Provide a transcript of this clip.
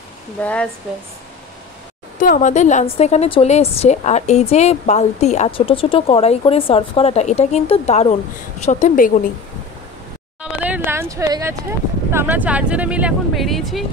ব্যাস ব্যাস। তো আমাদের লাঞ্চ তো এখানে চলে এসছে। আর এই যে বালতি আর ছোট ছোট কড়াই করে সার্ভ করাটা, এটা কিন্তু দারুণ, সাথে বেগুনি। আমাদের লাঞ্চ হয়ে গেছে, তো আমরা চারজনে মিলে এখন বেরিয়েছি।